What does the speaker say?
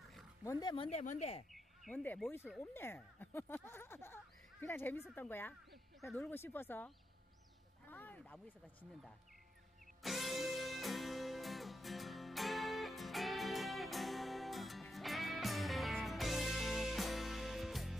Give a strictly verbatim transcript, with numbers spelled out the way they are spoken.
뭔데, 뭔데, 뭔데? 뭔데? 뭐 있어? 없네. 그냥 재밌었던 거야. 그냥 놀고 싶어서. 아, 나무에서 다 짖는다.